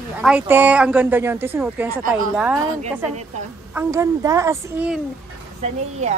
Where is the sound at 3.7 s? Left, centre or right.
Centre.